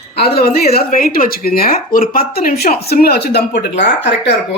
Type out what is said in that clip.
அதில் வந்து ஏதாவது வெயிட் வச்சுக்கோங்க. ஒரு 10 நிமிஷம் சிம்மில் வச்சு தம் போட்டுக்கலாம், கரெக்டாக இருக்கும்.